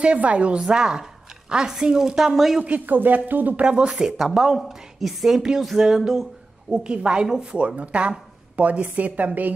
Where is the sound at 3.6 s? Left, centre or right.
Right.